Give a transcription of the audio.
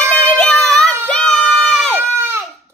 Video update!